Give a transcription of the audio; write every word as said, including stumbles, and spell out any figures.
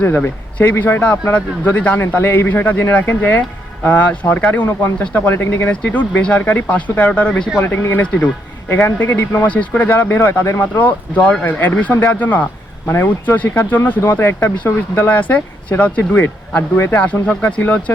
হয়ে যাবে। সেই বিষয়টা আপনারা যদি জানেন, তাহলে এই বিষয়টা জেনে রাখেন যে আহ, সরকারি উনপঞ্চাশটা পলিটেকনিক ইনস্টিটিউট, বেসরকারি পাঁচশো তেরোটারও বেশি পলিটেকনিক ইনস্টিটিউট। এখান থেকে ডিপ্লোমা শেষ করে যারা বের হয়, তাদের মাত্র অ্যাডমিশন দেওয়ার জন্য, মানে উচ্চ শিক্ষার জন্য শুধুমাত্র একটা বিশ্ববিদ্যালয় আছে, সেটা হচ্ছে ডুয়েট। আর ডুয়েটে আসন সংখ্যা ছিল হচ্ছে।